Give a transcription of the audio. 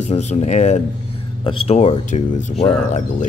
Business and had a store or two as well, I believe.